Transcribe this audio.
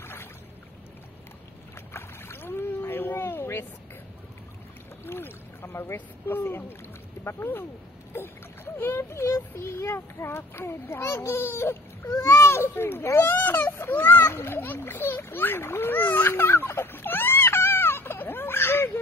I won't risk. Baka ma-risk ko si diba? If you see a crocodile, don't forget to scream.